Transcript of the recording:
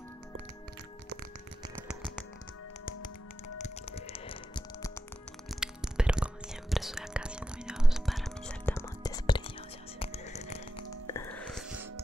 Pero como siempre estoy acá haciendo videos para mis saltamontes preciosos.